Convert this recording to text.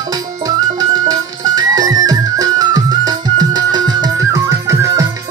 (no speech)